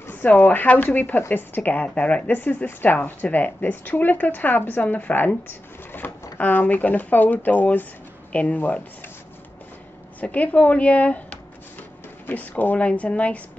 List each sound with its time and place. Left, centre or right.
0.0 s a woman's voice: left
5.9 s drawer open or close: left
6.3 s a woman's voice: left
10.2 s speech: centre